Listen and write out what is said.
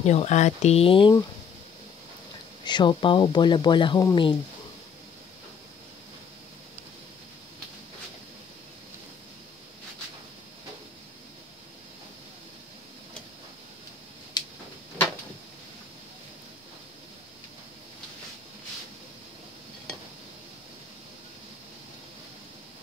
Yung ating siopaw bola-bola homemade.